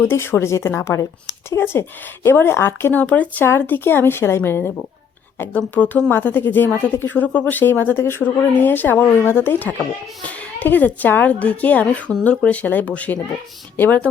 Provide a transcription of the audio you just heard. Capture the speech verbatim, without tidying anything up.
ওদিক সরে যেতে না পারে, ঠিক আছে? এবারে আটকে নেওয়ার পরে চারদিকে আমি সেলাই মেরে নেব। একদম প্রথম মাথা থেকে, যেই মাথা থেকে শুরু করব সেই মাথা থেকে শুরু করে নিয়ে এসে আবার ওই মাথাতেই ঠেকাবো, ঠিক আছে? চারদিকে আমি সুন্দর করে সেলাই বসিয়ে নেব। এবারে তো।